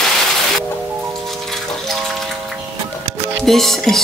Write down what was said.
This is